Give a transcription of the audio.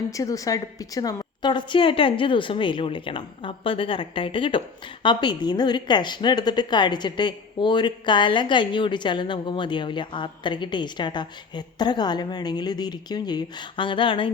5 ദിവസം അടുപ്പിച്ച് നമ്മൾ തുടർച്ചയായിട്ട് 5 ദിവസം വെയിൽ കൊള്ളിക്കണം. അപ്പോൾ അത് കറക്റ്റായിട്ട് കിട്ടും. അപ്പോൾ ഇതിൽ നിന്ന് ഒരു കഷ്ണം എടുത്തിട്ട് കടിച്ചിട്ട് ഒരു കലം കഞ്ഞി കുടിച്ചാലും നമുക്ക് മതിയാവില്ല, അത്രയ്ക്ക് ടേസ്റ്റാട്ടാ. എത്ര കാലം വേണമെങ്കിലും ഇത് ഇരിക്കുകയും ചെയ്യും. അതാണ്.